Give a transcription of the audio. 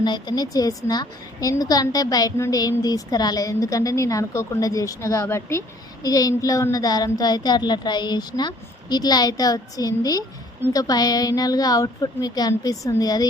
అయితేనే చేసిన. ఎందుకంటే బయట నుండి ఏం తీసుకురాలేదు, ఎందుకంటే నేను అనుకోకుండా చేసిన కాబట్టి. ఇక ఇంట్లో ఉన్న దారంతో అయితే అట్లా ట్రై చేసిన, ఇట్లా అయితే వచ్చింది. ఇంకా ఫైనల్గా అవుట్పుట్ మీకు కనిపిస్తుంది కదా.